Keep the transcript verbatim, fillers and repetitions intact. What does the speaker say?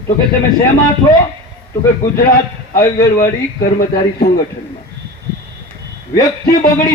તો કે તમે શેમાં છો? તો કે ગુજરાત આંગણવાડી કર્મચારી સંગઠનમાં. વ્યક્તિ બગડી.